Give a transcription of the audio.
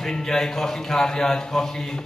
Ffrindiau, colli cariad, colli.